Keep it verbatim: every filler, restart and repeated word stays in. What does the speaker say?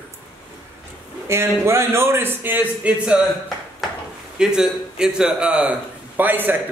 And what I notice is it's a, it's a, it's a uh, bisector.